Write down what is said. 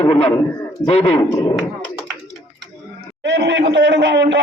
ఉన్నారు. జై భీమ్. మీకు తోడుగా ఉంటాం.